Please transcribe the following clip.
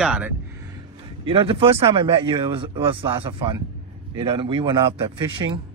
Got it. You know, the first time I met you, it was lots of fun. You know, we went out there fishing.